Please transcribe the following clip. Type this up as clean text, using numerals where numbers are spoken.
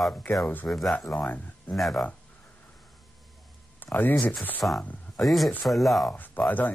Up girls with that line. Never. I use it for fun. I use it for a laugh, but I don't.